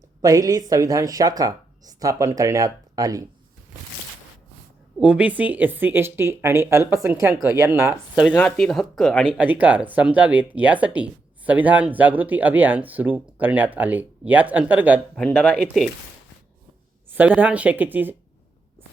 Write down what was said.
पहिली संविधान शाखा स्थापन करण्यात आली. OBC, SC, ST आणि अल्पसंख्याक यांना संविधानातील हक्क आणि अधिकार समजावेत यासाठी संविधान जागृती अभियान सुरू करण्यात आले. याच अंतर्गत भंडारा येथे संविधान शाखेची.